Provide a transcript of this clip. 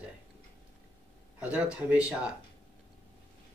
जाए। हज़रत हमेशा।